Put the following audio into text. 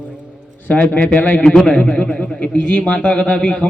સાહેબ, મેં પહેલા કીધું ને કે બીજી માતા કદાચ બી.